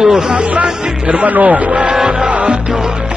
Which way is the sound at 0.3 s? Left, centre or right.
Right.